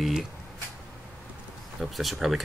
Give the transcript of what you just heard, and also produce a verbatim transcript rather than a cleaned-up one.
Oops, I should probably